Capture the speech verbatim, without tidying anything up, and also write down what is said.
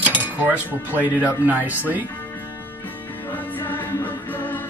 Of course, we'll plate it up nicely.